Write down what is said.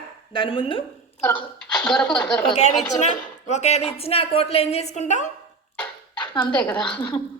దాని ముందు? దొరకదు, దొరకదు, దొరకదు. ఒకవేళ ఇచ్చినా కోట్లు ఏం చేసుకుంటాం? అంతే కదా.